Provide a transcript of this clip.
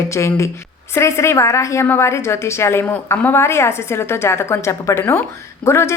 చేయండి. శ్రీ శ్రీ వారాహి అమ్మవారి జ్యోతిష్యాలయము. అమ్మవారి ఆశీస్సులతో జాతకం చెప్పబడును. గురూజీ.